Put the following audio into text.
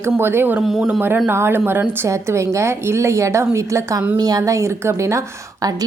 வைக்கும்போதே ஒரு 3 மரம் 4 மரம்னு சேர்த்து வைங்க. இல்லை இடம் வீட்டில் கம்மியாக தான் இருக்குது அப்படின்னா.